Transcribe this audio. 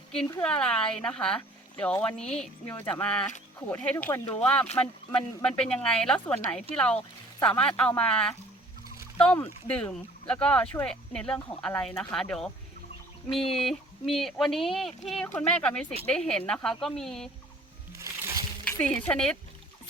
กินเพื่ออะไรนะคะ เดี๋ยววันนี้มิวจะมาขูดให้ทุกคนดูว่ามันเป็นยังไงแล้วส่วนไหนที่เราสามารถเอามา ต้มดื่มแล้วก็ช่วยในเรื่องของอะไรนะคะ เดี๋ยว มีวันนี้ที่คุณแม่กับมิวสิกได้เห็นนะคะ ก็มี 4 ชนิด